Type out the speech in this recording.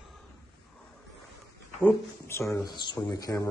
Whoop, sorry to swing the camera.